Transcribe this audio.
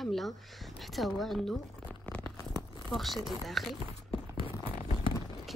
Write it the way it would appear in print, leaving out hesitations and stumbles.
كاملة، حتى هو عنده pochette لداخل.